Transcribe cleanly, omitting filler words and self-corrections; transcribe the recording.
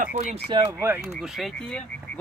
Находимся в Ингушетии.